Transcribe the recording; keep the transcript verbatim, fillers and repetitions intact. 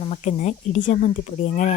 നമുക്കിന്ന് ഇടിചമ്മന്തി പൊടി എങ്ങനെയാണ്.